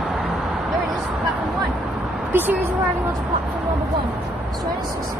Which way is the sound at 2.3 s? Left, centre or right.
Right.